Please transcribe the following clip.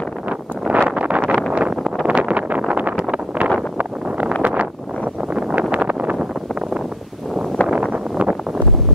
(no speech)